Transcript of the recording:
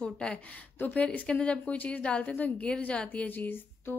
छोटा है, तो फिर इसके अंदर जब कोई चीज़ डालते हैं तो गिर जाती है चीज़। तो।